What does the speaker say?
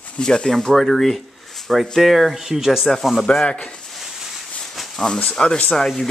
You got the embroidery right there, HugeSF on the back. On this other side, you